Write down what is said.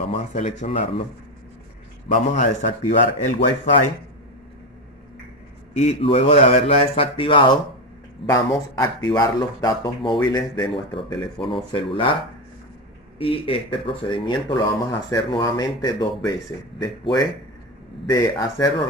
Vamos a seleccionarlo. Vamos a desactivar el Wi-Fi y luego de haberla desactivado vamos a activar los datos móviles de nuestro teléfono celular, y este procedimiento lo vamos a hacer nuevamente dos veces. Después de hacerlo,